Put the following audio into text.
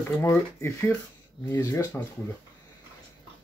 Прямой эфир неизвестно откуда.